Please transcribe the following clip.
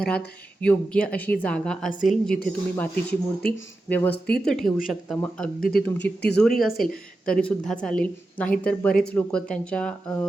घरात योग्य अशी जागा असेल जिथे तुम्ही मातीची मूर्ती व्यवस्थित ठेवू शकता. मग अगदी ती तुमची तिजोरी असेल तरीसुद्धा चालेल, नाहीतर बरेच लोक त्यांच्या.